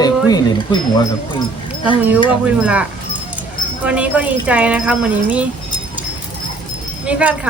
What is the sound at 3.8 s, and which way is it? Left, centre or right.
Speech, centre.